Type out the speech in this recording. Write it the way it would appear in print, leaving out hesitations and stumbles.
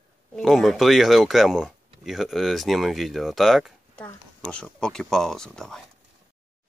Ну, ми про ігри окремо знімемо відео, так? Так. Ну що, поки паузу давай.